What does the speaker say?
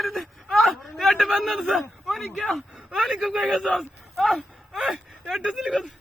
Ete bandhan sa. Oni kya? Oni ko koi. Ete.